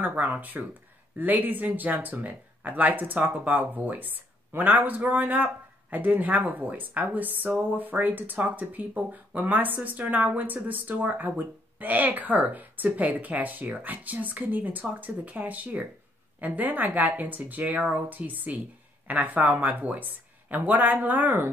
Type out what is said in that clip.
Turnaround Truth. Ladies and gentlemen, I'd like to talk about voice. When I was growing up, I didn't have a voice. I was so afraid to talk to people. When my sister and I went to the store, I would beg her to pay the cashier. I just couldn't even talk to the cashier. And then I got into JROTC and I found my voice. And what I learned